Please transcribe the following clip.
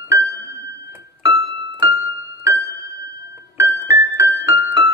(no speech)